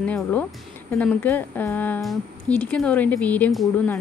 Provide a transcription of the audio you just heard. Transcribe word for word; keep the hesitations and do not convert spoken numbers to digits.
ഉള്ളൂ. നമുക്ക് ഇരിക്കും തോറും ഇതിന്റെ വീര്യം കൂടുമെന്നാണ്.